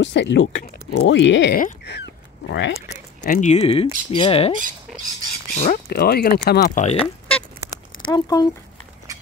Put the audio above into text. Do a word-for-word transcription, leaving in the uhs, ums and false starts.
What's that look? Oh, yeah. Rack. And you, yeah. Rock. Oh, you're going to come up, are you? Honk, honk.